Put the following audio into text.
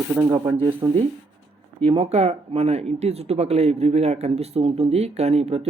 ఔషధంగా పనిచేస్తుంది. ఈ మొక్క మన ఇంటి చుట్టుపక్కల విరివిగా కనిపిస్తూ ఉంటుంది. కానీ ప్రతి